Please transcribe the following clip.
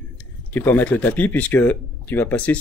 Tu peux remettre le tapis puisque tu vas passer